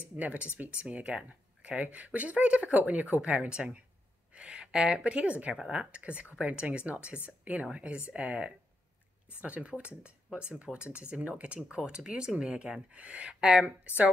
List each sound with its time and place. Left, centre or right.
0.1 s speech: right